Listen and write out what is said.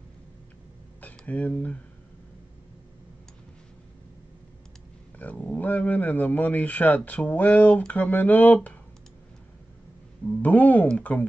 10, 11, and the money shot 12 coming up. Boom.